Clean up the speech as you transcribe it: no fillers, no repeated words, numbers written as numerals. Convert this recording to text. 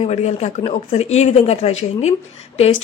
వడియాలు కాకుండా ఒకసారి ఈ విధంగా ట్రై చేయండి. టేస్ట్.